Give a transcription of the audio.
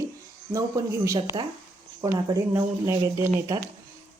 9 पण घेऊ शकता, कोणाकडे 9 नैवेद्य नेतात.